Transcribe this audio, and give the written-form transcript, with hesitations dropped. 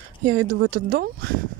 Я иду в этот дом.